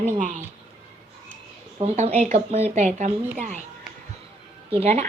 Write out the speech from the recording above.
ยังไง ผมทำเองกับมือแต่ทำไม่ได้ กินแล้วนะ